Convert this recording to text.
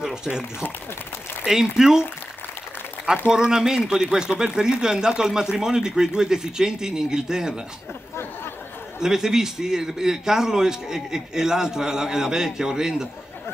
Sergio. E in più, a coronamento di questo bel periodo, è andato al matrimonio di quei due deficienti in Inghilterra. L'avete visti? Carlo e l'altra, la vecchia, orrenda.